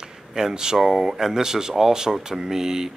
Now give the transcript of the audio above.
And this is also, to me,